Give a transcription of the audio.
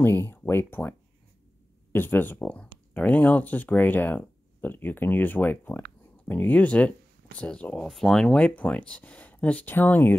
Waypoint is visible. Everything else is grayed out, but you can use waypoint. When you use it, it says offline waypoints, and it's telling you.